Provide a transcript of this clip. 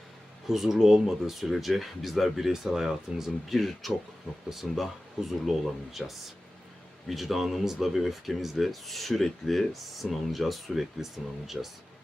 Huzurlu olmadığı sürece bizler bireysel hayatımızın birçok noktasında huzurlu olamayacağız. Vicdanımızla ve öfkemizle sürekli sınanacağız, sürekli sınanacağız.